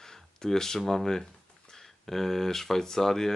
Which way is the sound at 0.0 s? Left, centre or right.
Centre.